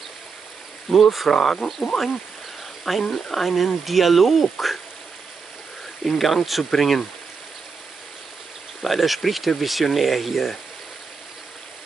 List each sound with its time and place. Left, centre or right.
0.9 s speech: centre
1.3 s speech: centre
1.8 s speech: centre
2.8 s speech: centre
6.0 s speech: centre
6.7 s speech: centre
8.8 s speech: centre